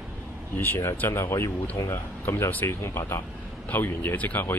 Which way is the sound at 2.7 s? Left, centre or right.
Left.